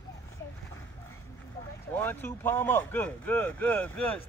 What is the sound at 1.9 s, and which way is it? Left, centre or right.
Speech, centre.